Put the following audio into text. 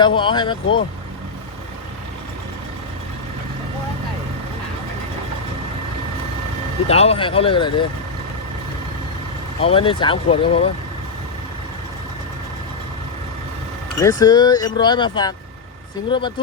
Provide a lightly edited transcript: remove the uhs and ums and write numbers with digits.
ยวผมเอาให้แมคโคร พี่เต๋าให้เขาเลยก็ได้ดิ เอาไว้ใน3 ขวดก็พอมั้ง นี่ซื้อเอ็มร้อยมาฝาก สิงห์รถบรรทุก